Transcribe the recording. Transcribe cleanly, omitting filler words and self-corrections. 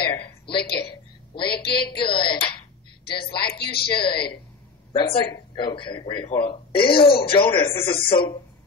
Lick it. Lick it good. Just like you should. That's like, okay, wait, hold on. Ew, Jonas, this is so.